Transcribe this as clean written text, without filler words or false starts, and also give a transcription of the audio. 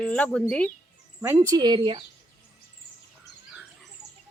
చల్లగుంది, మంచి ఏరియా.